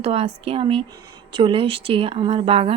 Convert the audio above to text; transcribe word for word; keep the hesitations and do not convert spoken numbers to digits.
তো আজকে আমি চলে এসেছি আমার বাগান।